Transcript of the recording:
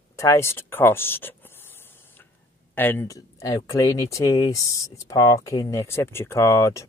Taste, cost, and how clean it is, it's parking, they accept your card.